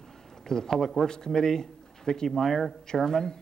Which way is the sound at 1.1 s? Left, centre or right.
Left.